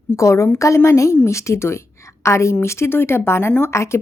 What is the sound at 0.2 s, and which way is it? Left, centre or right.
A woman's voice, left.